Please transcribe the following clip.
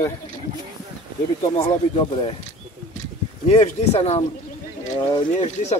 Že by to mohlo byť dobré. Nie vždy sa